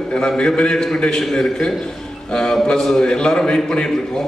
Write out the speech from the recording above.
ஏன்னா மிகப்பெரிய எக்ஸ்பெக்டேஷன் இருக்குது. ப்ளஸ் எல்லாரும் வெயிட் பண்ணிட்டு இருக்கோம்.